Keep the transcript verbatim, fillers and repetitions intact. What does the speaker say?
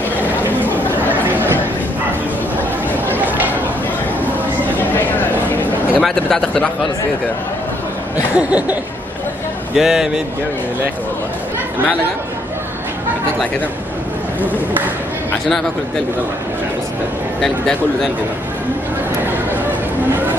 يا جماعة ده بتاعت اختراع خالص إيه كده. جامد جامد من الآخر والله. المعلقة بتطلع كده عشان اعرف اكل التلج طبعا، مش هبص التلج، التلج ده كله تلج ده.